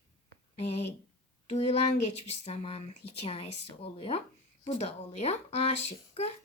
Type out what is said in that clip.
Duyulan geçmiş zamanın hikayesi oluyor. Bu da oluyor. A şıkkı.